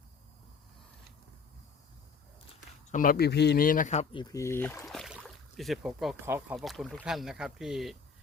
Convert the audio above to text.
สำหรับ EP นี้นะครับ EP ที่16ก็ขอขอบพระคุณทุกท่านนะครับ ที่